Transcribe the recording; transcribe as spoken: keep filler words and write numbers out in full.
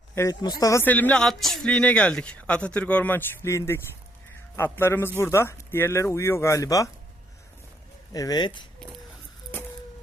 Evet, Mustafa Selim'le at çiftliğine geldik. Atatürk Orman Çiftliği'ndeki atlarımız burada. Diğerleri uyuyor galiba. Evet.